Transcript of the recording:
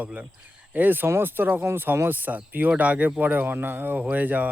এই সমস্ত রকম সমস্যা, পিরিয়ড আগে পরে হয়ে যাওয়া।